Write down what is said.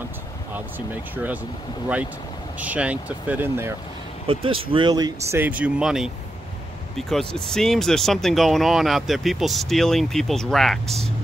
Obviously make sure it has the right shank to fit in there. But this really saves you money because it seems there's something going on out there, people stealing people's racks.